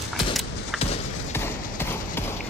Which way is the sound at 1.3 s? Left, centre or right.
Centre.